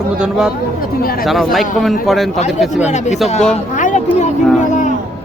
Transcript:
ধন্যবাদ। যারা like comment করেন তাদের কাছে আমি কৃতজ্ঞ।